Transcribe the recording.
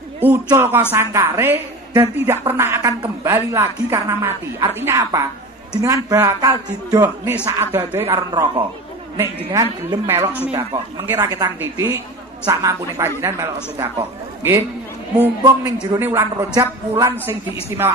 Ucul ko sangkare dan tidak pernah akan kembali lagi karena mati. Artinya apa? Jenengan bakal didohne sak ado-adohe karo neraka. Nek jenengan gelem melok sedekah, mengke ra ketang titik sak mampune panjenengan melok sedekah. Nggih. Mumpung ning jerone wulan Rajab, wulan sing diistimewa.